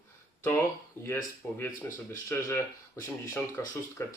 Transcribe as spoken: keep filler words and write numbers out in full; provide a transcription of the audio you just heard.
To jest, powiedzmy sobie szczerze, osiemdziesiąt sześć.